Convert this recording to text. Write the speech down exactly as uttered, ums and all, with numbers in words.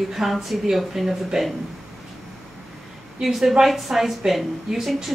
You can't see the opening of the bin. Use the right size bin. Using two